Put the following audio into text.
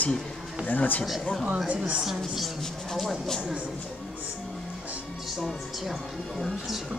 联络起来。哇，这个三。